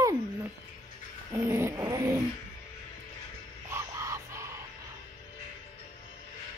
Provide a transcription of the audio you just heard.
11.